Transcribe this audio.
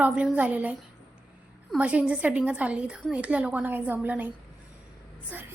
Problem झालेला आहे. मशीनची सेटिंगच आली इथं, इथल्या लोकांना काही जमलं नाही. सर्विस.